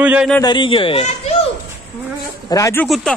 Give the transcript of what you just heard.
જોઈને ડરી ગયો એ. રાજુ કુત્તા.